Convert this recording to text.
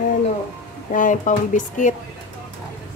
Ano? Yan, pang biscuit.